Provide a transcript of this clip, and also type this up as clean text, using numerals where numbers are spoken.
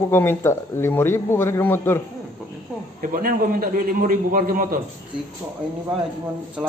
Kau minta 5.000 parkir motor? Hebat nian kau minta duit 5.000 parkir motor. Sikok ini bae, cuman.